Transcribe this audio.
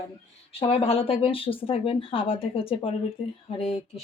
সবাই ভালো থাকবেন, সুস্থ থাকবেন। আবার দেখা হচ্ছে পরবর্তী। হরে কৃষ্ণ।